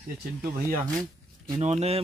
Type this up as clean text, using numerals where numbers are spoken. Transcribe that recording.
ये चिंटू भैया हैं, इन्होंने।